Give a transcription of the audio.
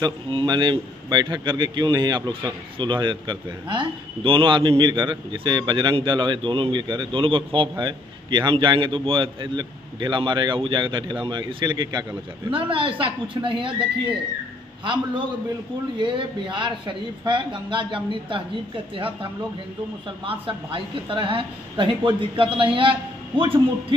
मैंने बैठक करके क्यों नहीं आप लोग सुलह करते हैं? दोनों आदमी मिलकर, जैसे बजरंग दल और दोनों मिलकर, दोनों को खौफ है कि हम जाएंगे तो वो ढेला मारेगा, वो जाएगा तो ढेला मारेगा, इसके लिए क्या करना चाहते हैं? ना ना, ऐसा कुछ नहीं है। देखिए, हम लोग बिल्कुल, ये बिहार शरीफ है, गंगा जमनी तहजीब के तहत हम लोग हिंदू मुसलमान सब भाई की तरह हैं, कहीं कोई दिक्कत नहीं है। कुछ मुट्ठी।